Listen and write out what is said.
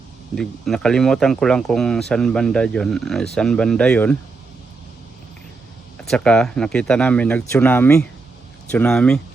Nakalimutan ko lang kung saan banda yon. At saka nakita namin nag-tsunami. Tsunami.